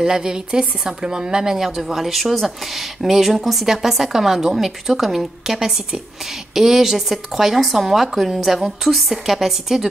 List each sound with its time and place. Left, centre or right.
0.0 s speech: centre
1.8 s speech: centre